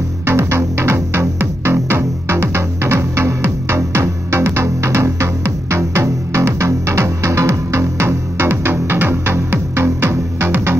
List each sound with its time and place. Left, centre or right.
0.2 s music: right